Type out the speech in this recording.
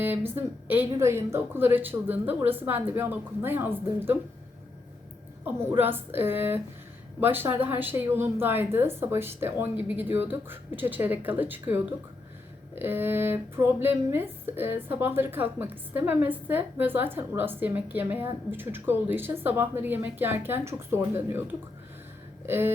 Bizim Eylül ayında okullar açıldığında Uras'ı ben de bir anaokuluna yazdırdım. Ama Uras başlarda her şey yolundaydı. Sabah işte 10 gibi gidiyorduk. 3'e çeyrek kala çıkıyorduk. Problemimiz sabahları kalkmak istememesi ve zaten Uras yemek yemeyen bir çocuk olduğu için sabahları yemek yerken çok zorlanıyorduk.